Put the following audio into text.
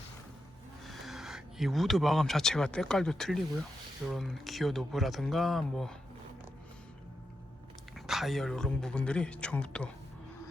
이 우드 마감 자체가 때깔도 틀리고요. 이런 기어 노브라든가 뭐 다이얼 이런 부분들이 전부 또.